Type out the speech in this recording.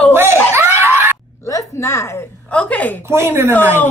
Wait. Let's not. Okay. Queen in the 90s.